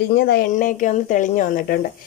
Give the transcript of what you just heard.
എണ്ണയൊക്കെ ഒന്ന് തെളിഞ്ഞു വന്നിട്ടുണ്ട്.